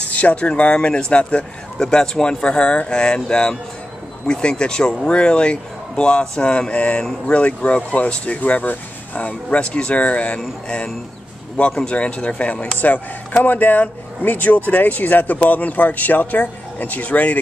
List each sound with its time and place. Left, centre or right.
0.1 s speech: left
11.8 s speech: left